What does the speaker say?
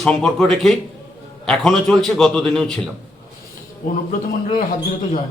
সম্পর্ক রেখেই এখনও চলছে, গতদিনেও ছিলাম। অনুব্রত মণ্ডলের হাত ধরে তো জয়েন।